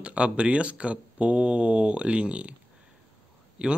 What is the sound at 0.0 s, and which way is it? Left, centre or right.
Speech, right.